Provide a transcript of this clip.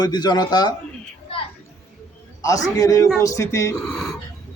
জনতা, আজকের এই উপস্থিতি।